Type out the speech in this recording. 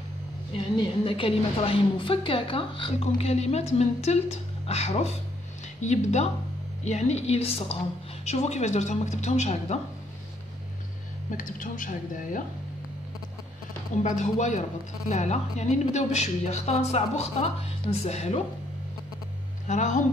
يعني عندنا كلمات راهي مفككة، خلكم كلمات من ثلاث أحرف يبدا يعني يلصقهم. شوفوا كيفاش درتهم، ما كتبتهمش هكذا، ما كتبتهمش هكذايا ومن بعد هو يربط، لا لا، يعني نبداو بشوية، خطره نصعبو خطره نسهلو. راهم.